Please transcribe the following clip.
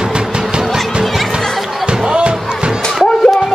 Buongiorno.